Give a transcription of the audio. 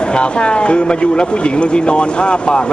ครับ ใช่ คือมาอยู่แล้วผู้หญิงบางทีนอนอ้าปาก